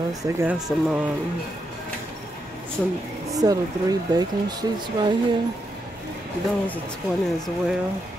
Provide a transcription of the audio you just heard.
They got some set of 3 baking sheets right here. Those are 20 as well.